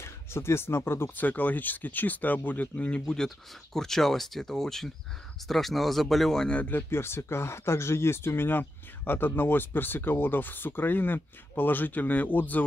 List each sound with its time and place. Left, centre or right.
0.0 s speech: left
1.1 s speech: left
3.7 s speech: centre
6.7 s speech: left